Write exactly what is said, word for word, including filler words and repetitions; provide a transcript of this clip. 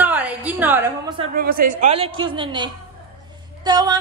Ignora, ignora. Eu vou mostrar pra vocês. Olha aqui os nenê. Estão.